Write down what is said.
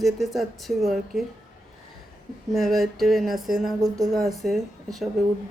যেতে চাচ্ছিল আর কি। মেলায় ট্রেন আছে, নাগরদোলা আছে, এসবে উঠবে।